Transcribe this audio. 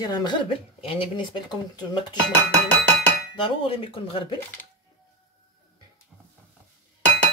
راه مغربل، يعني بالنسبة لكم ما كنتوش مغربلين ضروري ما يكون مغربل.